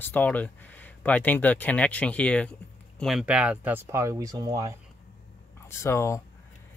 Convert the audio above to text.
Starter. But I think the connection here went bad. That's probably the reason why. So.